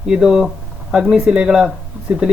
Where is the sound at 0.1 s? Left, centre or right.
Centre.